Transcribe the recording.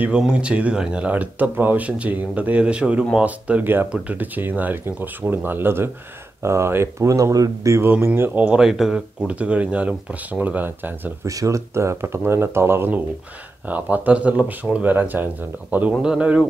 Deworming ചെയ്ത് കഴിഞ്ഞാൽ അടുത്ത പ്രാവശ്യം ചെയ്യേണ്ടത് ഏകദേശം ഒരു മാസത്തെ ഗ്യാപ്പ് ഇട്ടിട്ട് ചെയ്യുന്നതായിരിക്കും കുറച്ചും കൂടി നല്ലത്. എപ്പോഴും നമ്മൾ ഡിവേമിങ് ഓവറായിട്ടൊക്കെ കൊടുത്തു കഴിഞ്ഞാലും പ്രശ്നങ്ങൾ വരാൻ ചാൻസ് ഉണ്ട്. ഫിഷുകൾ പെട്ടെന്ന് തന്നെ തളർന്നു പോകും. അപ്പോൾ അത്തരത്തിലുള്ള പ്രശ്നങ്ങൾ വരാൻ ചാൻസ് ഉണ്ട്. അപ്പോൾ അതുകൊണ്ട് തന്നെ ഒരു